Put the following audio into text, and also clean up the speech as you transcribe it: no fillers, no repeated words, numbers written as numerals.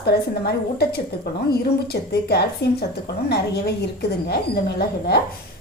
இந்த மாதிரி ஊட்டச்சத்துக்களும் இரும்புச்சத்து, கால்சியம் சத்துக்களும் நிறையவே இருக்குதுங்க இந்த மிளகுல.